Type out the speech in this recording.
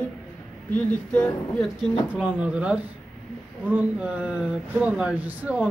Birlikte bir etkinlik planladılar. Bunun planlayıcısı.